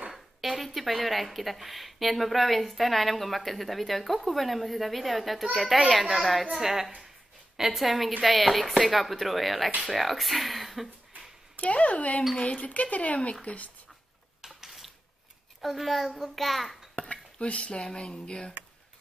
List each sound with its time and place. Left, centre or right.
0.1 s a woman's voice: centre
11.5 s speech: left
14.4 s a sound: centre
15.6 s a child's voice: centre
16.9 s speech: left